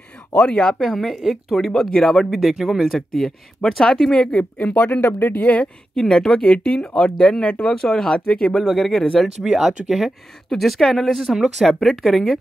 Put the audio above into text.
और यहाँ पे हमें एक थोड़ी बहुत गिरावट भी देखने को मिल सकती है। बट साथ ही में एक इंपॉर्टेंट अपडेट ये है कि नेटवर्क 18 और then networks और हाथवे केबल वगैरह के रिजल्ट्स भी आ चुके हैं, तो जिसका एनालिसिस हम लोग सेपरेट करेंगे।